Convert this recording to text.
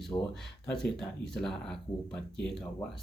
so. Dasettha issarā āgū paccekavasavattino,